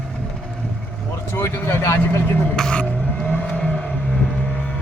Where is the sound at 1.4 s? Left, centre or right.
Left.